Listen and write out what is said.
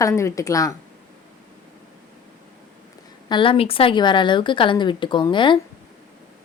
கலந்து விட்டுக்கலாம். நல்லா மிக்ஸ் ஆகி வர அளவுக்கு கலந்து விட்டுக்கோங்க.